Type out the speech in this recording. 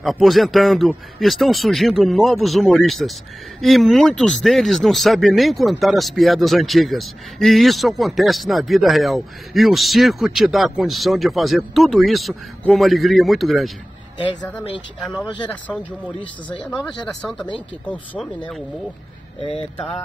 Aposentando, estão surgindo novos humoristas e muitos deles não sabem nem contar as piadas antigas. E isso acontece na vida real. E o circo te dá a condição de fazer tudo isso com uma alegria muito grande. É, exatamente. A nova geração de humoristas aí, a nova geração também que consome, né, o humor, tá.